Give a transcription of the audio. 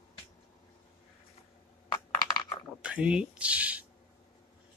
More paint.